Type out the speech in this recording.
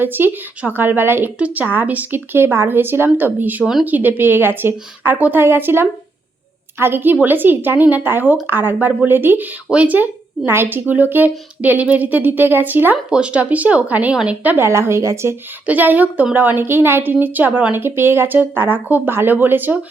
হয়েছি। সকালবেলায় একটু চা বিস্কিট খেয়ে বার হয়েছিলাম, তো ভীষণ খিদে পেয়ে গেছে। আর কোথায় গেছিলাম আগে কি বলেছি জানি না, তাই হোক আর একবার বলে দিই। ওই যে নাইটিগুলোকে ডেলিভারিতে দিতে গেছিলাম পোস্ট অফিসে, ওখানেই অনেকটা বেলা হয়ে গেছে। তো যাই হোক, তোমরা অনেকেই নাইটি নিচ্ছ, আবার অনেকে পেয়ে গেছো, তারা খুব ভালো বলেছো।